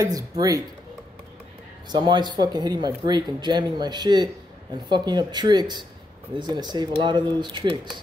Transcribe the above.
Like this brake. Because I'm always fucking hitting my brake and jamming my shit and fucking up tricks. This is gonna save a lot of those tricks.